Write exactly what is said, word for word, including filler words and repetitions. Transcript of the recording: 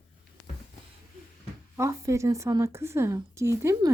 Aferin sana kızım. Giydin mi?